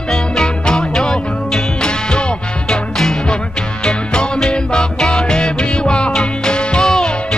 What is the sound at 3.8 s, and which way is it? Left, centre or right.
Music, centre.